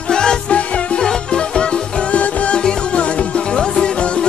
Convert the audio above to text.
(no speech)